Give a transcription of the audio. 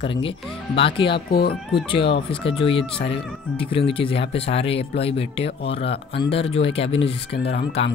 करेंगे। बाकी आपको कुछ ऑफिस का जो ये सारे दिख रही होंगी चीज़ें, यहाँ पे सारे एम्प्लॉय बैठे और अंदर जो है कैबिन है जिसके अंदर हम काम।